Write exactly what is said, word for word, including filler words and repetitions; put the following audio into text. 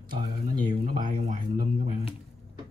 Trời ơi, nó nhiều, nó bay ra ngoài lum các bạn ơi.